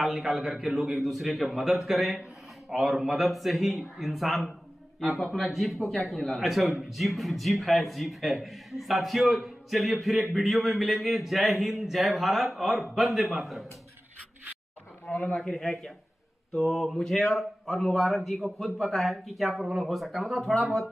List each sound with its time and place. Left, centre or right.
0.0 s speech: centre
15.0 s a sound: left
15.5 s speech: centre